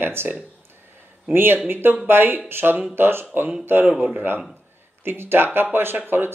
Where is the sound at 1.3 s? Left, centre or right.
Right.